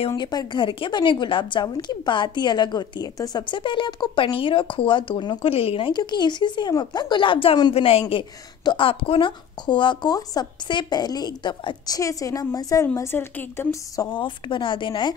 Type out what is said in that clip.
होंगे, पर घर के बने गुलाब जामुन की बात ही अलग होती है। तो सबसे पहले आपको पनीर और खोआ दोनों को ले लेना है, क्योंकि इसी से हम अपना गुलाब जामुन बनाएंगे। तो आपको ना खोआ को सबसे पहले एकदम अच्छे से ना मसल मसल के एकदम सॉफ्ट बना देना है।